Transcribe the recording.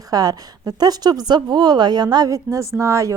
Hair. Не те, щоб забула, я навіть не знаю.